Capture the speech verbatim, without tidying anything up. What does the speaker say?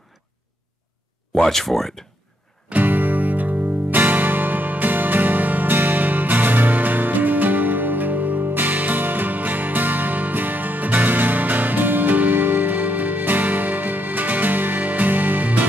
Watch for it.